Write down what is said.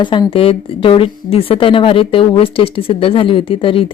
सांगते, जेवढी दिसत आहे ना भारी, तेवढीच टेस्टी सुद्धा झाली होती. तर इथे.